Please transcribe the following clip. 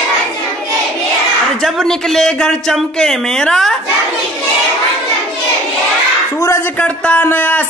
अरे जब निकले घर चमके मेरा, सूरज करता नया।